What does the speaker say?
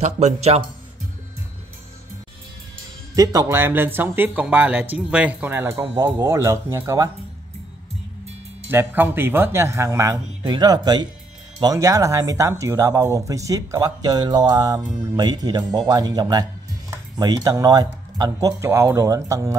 Thất bên trong. Tiếp tục là em lên sóng tiếp con 309V, con này là con vỏ gỗ lợt nha các bác. Đẹp không tì vết nha, hàng mạng tuyển rất là kỹ. Vẫn giá là 28 triệu đã bao gồm phí ship. Các bác chơi loa Mỹ thì đừng bỏ qua những dòng này. Mỹ Tân Noi, Anh Quốc, châu Âu đồ đánh tân.